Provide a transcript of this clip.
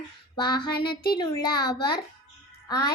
വാഹനത്തിലുള്ള അവർ.